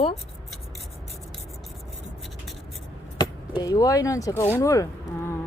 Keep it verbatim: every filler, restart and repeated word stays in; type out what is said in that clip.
네, 이 아이는 제가 오늘 어,